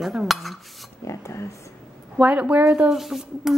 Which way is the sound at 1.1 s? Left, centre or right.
Left.